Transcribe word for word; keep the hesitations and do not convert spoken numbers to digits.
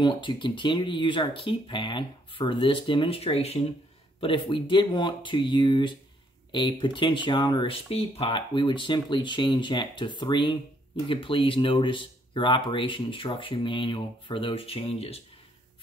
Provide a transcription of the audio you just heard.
Want to continue to use our keypad for this demonstration, but if we did want to use a potentiometer or speed pot, we would simply change that to three. You could please notice your operation instruction manual for those changes.